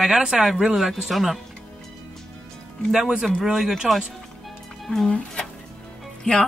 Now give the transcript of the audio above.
I gotta say, I really like this donut. That was a really good choice. Yeah.